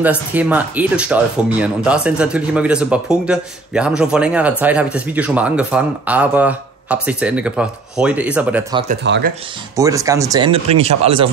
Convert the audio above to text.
Das Thema Edelstahl formieren. Und da sind es natürlich immer wieder so ein paar Punkte. Wir haben schon vor längerer Zeit, habe ich das Video schon mal angefangen, aber habe es nicht zu Ende gebracht. Heute ist aber der Tag der Tage, wo wir das Ganze zu Ende bringen. Ich habe alles auf